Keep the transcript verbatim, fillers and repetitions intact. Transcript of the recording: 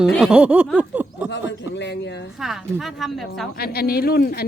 เพราะมันแข็งแรงเนี่ย ค่ะ ถ้าทำแบบเสา อันอันนี้รุ่นอัน